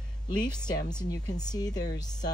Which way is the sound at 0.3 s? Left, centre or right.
Centre.